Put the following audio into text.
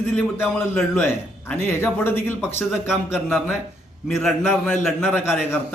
दिली त्यामुळे लढलो आहे आणि ह्याच्या पुढे देखील पक्षाचं काम करणार नाही. मी रडणार नाही, लढणारा कार्यकर्ता.